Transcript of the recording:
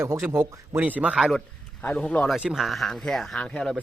66 มื้อนี้สิมาขายรถ ขายรถหกล้อ 115 ห่างแท้ ห่างแท้